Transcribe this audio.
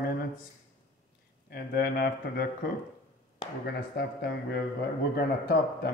Minutes, and then after they're cooked, we're gonna stuff them with, we're gonna top them.